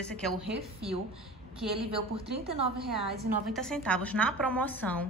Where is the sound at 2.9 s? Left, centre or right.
Centre.